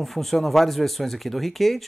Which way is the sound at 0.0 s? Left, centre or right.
Centre.